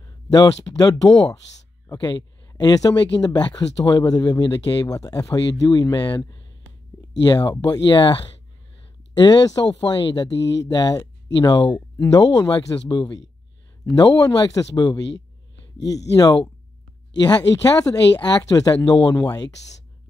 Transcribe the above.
They're dwarfs, okay? And you're still making the background story about the living in the cave. What the F are you doing, man? Yeah, but yeah, it is so funny that you know, no one likes this movie. No one likes this movie. You know, he casted a actress that no one likes.